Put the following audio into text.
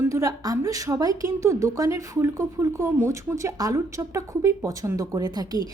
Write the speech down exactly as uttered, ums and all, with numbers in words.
বন্ধুরা, আমরা সবাই কিন্তু দোকানের ফুলকো ফুলকো মুচমুচে আলুর চপটা খুবই পছন্দ করে থাকি।